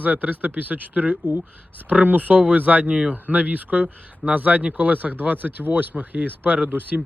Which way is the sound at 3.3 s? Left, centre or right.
Right.